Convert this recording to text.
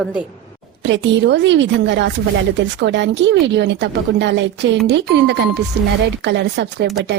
ప్రతిరోజు ఈ విధంగా రాశి ఫలాలు తెలుసుకోవడానికి వీడియోని తప్పకుండా లైక్ చేయండి. క్రింద కనిపిస్తున్న red colour subscribe button.